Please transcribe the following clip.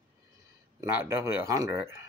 Not definitely 100.